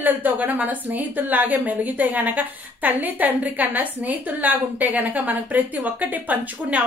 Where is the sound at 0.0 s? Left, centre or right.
Right.